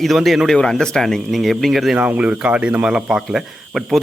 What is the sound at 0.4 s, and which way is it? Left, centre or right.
Speech, centre.